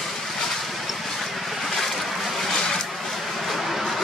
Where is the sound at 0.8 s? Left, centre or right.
Centre.